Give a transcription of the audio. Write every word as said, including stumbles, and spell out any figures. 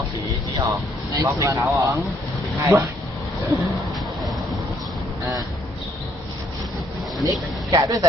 สีนี้ออก ในส่วนของ ให้ อ่า อันนี้แกะด้วยสาย